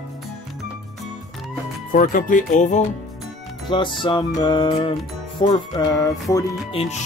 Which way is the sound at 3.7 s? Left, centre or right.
Centre.